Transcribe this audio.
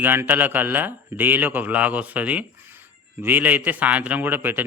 గంటల కల్లా డైలీ ఒక వ్లాగ్ వస్తుంది. వీలైతే సాయంత్రం కూడా పెట్ట.